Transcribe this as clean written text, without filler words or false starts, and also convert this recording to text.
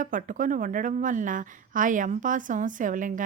పట్టుకొని ఉండడం వలన ఆ యమపాశం శివలింగ.